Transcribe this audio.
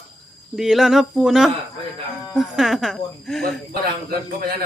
ดีแล้วเนาะปู่เนาะ บ่ได้ดัง บ่ดังเกินบ่เป็นหยัง